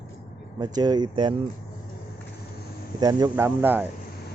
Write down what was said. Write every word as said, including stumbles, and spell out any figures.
มาเจออีแตน อีแตนยกดำได้